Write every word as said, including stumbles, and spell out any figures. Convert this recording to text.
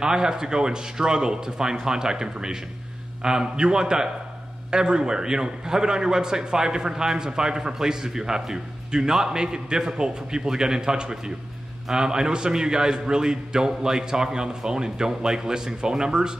I have to go and struggle to find contact information. Um, you want that everywhere. You know, have it on your website five different times in five different places if you have to. Do not make it difficult for people to get in touch with you. Um, I know some of you guys really don't like talking on the phone and don't like listing phone numbers.